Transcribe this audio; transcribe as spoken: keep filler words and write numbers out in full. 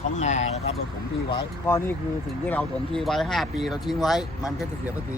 ท้องนานะครับเราถมที่ไว้ข้อนี้คือสิ่งที่เราถมที่ไว้ ห้า ปีเราทิ้งไว้ มันก็จะเสียภาษี